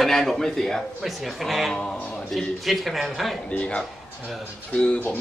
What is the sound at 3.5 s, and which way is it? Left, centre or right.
Speech, left.